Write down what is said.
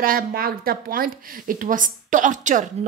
I have marked the point. It was torture.